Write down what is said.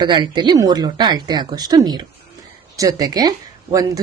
ಅಳತೆಯಲ್ಲಿ 3 ಲೋಟ ಅಳತೆ ಆಗುವಷ್ಟು ನೀರು, ಜೊತೆಗೆ ಒಂದು